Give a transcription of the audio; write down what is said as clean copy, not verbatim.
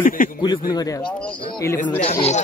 कसले फोन गरे? यसले फोन गरे।